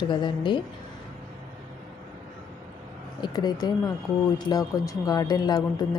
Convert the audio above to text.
కదండి. ఇక్కడైతే మాకు ఇట్లా కొంచెం గార్డెన్ లాగా ఉంటుంది.